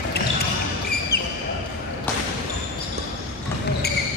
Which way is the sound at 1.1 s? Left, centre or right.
Left.